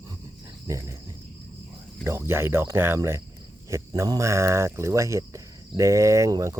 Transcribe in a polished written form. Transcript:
เนี่ย ดอกใหญ่ดอกงามเลย เห็ดน้ำหมากหรือว่าเห็ดแดงบางคน